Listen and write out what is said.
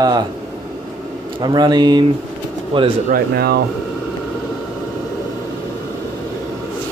I'm running, what is it right now?